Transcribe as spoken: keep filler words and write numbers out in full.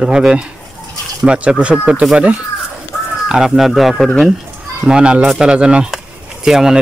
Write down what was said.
ভাবে বাচ্চা প্রসব করতে পারে। আর আপনারা দোয়া করবেন মহান আল্লাহ তাআলা যেন তিয়ামনের।